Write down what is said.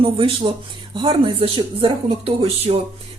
Воно вийшло гарно і за рахунок того, що